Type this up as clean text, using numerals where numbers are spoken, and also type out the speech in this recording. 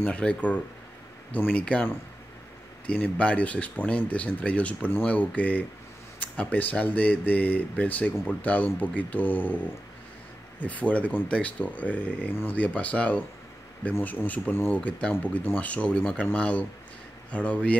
Record dominicano. Tiene varios exponentes, entre ellos el Supernuevo, que a pesar de verse comportado un poquito fuera de contexto en unos días pasados, vemos un Supernuevo que está un poquito más sobrio, más calmado. Ahora bien,